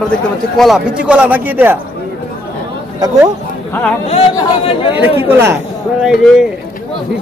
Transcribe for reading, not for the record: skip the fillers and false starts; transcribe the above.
দেখতে পাচ্ছি কলা, বিচি কলা নাকি এটা কাকু? এটা কি কলা?